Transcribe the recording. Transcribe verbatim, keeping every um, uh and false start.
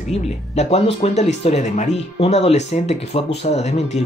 La cual nos cuenta la historia de Marie, una adolescente que fue acusada de mentir.